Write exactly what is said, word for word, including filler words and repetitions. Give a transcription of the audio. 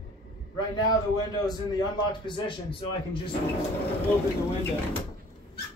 Right now the window is in the unlocked position, so I can just open the window.